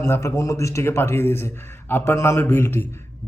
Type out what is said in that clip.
আপনাকে অন্য ডিস্ট্রিক্টে পাঠিয়ে দিয়েছে, আপনার নামে বিলটি।